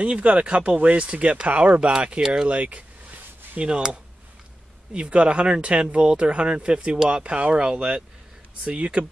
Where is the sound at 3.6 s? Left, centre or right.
Right.